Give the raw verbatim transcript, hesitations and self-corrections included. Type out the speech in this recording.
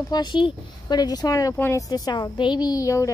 Plushie, but I just wanted to point this out. Baby Yoda.